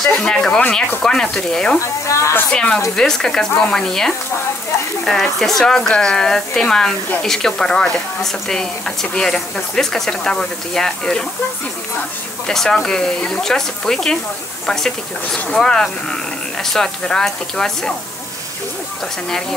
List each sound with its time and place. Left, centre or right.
0.2 s a woman's voice: centre
2.0 s speech: left
2.5 s a woman's voice: centre
12.4 s a woman's voice: centre
15.3 s a woman's voice: centre